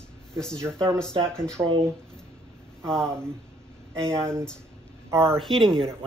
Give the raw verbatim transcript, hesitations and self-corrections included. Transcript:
This is your thermostat control, um, and our heating unit.